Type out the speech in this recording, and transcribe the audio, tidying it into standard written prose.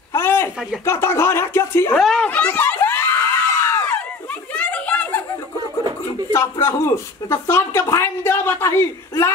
है कत घर है के छी? चुपचाप रहू तो सबके भाइन दे बताही।